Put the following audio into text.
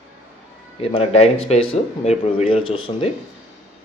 ఇది మన dining space, మీరు ఇప్పుడు వీడియోలో చూస్తుంది.